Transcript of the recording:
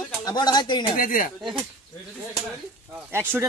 আমি বড় খাইতেই না। 100।